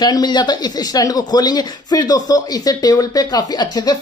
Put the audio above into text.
Stand मिल जाता है। इस स्टैंड को खोलेंगे, फिर दोस्तों इसे टेबल पे काफी अच्छे से।